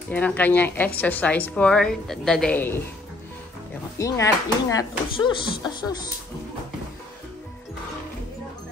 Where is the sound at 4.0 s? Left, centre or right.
Centre.